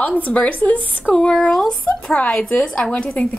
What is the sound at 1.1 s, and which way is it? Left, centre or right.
Speech, centre.